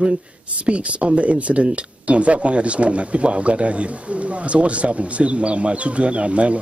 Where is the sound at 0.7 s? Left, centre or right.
Right.